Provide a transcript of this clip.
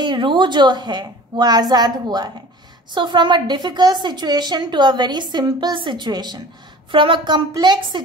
रूह जो है वो आज़ाद हुआ है। So from a difficult situation to a very simple situation, from a complex